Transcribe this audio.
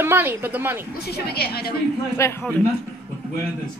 The money, but the money. Which should we get? I don't. Wait, hold on. But where there's